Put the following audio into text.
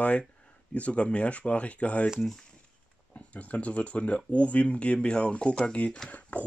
Die ist sogar mehrsprachig gehalten. Das Ganze wird von der OWIM GmbH und Co. KG.